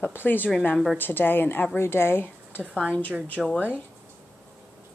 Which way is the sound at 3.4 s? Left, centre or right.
Centre.